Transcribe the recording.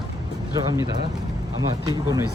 들어갑니다. 아마 대기번호.